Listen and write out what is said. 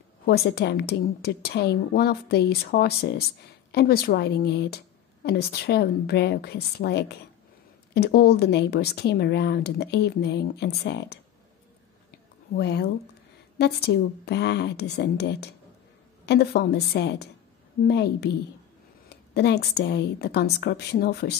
was attempting to tame one of these horses and was riding it, and was thrown and broke his leg. And all the neighbors came around in the evening and said, "Well, that's too bad, isn't it?" And the farmer said, "Maybe." The next day, the conscription officer